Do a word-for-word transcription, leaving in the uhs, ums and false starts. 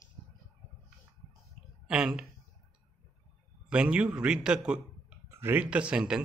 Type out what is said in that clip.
And when you read the read the sentence.